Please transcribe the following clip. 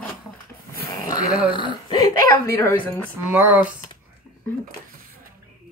Lederhosen. They have lederhosens. Moros.